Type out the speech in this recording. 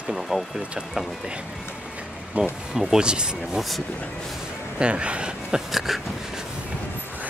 くのが遅れちゃったので、もう5時っすね、もうすぐ。まったく。